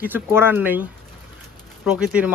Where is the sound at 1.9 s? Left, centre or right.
Centre.